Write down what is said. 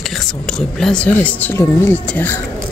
C'est entre blazer et style militaire.